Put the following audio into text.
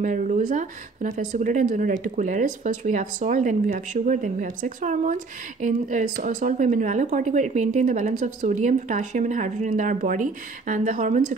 Glomerulosa, zona fasciculata and zona reticularis. First we have salt, then we have sugar, then we have sex hormones. In salt by mineralocorticoid, it maintains the balance of sodium, potassium and hydrogen in our body, and the hormone